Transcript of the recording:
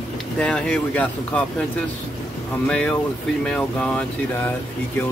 Down here we got some carpintis, a male and female gone. She died. He killed.